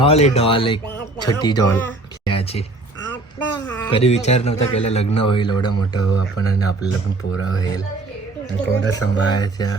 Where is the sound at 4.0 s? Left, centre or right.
Centre.